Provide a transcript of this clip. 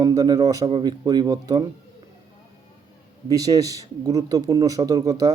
স্পন্দনের অস্বাভাবিক পরিবর্তন। বিশেষ গুরুত্বপূর্ণ সতর্কতা।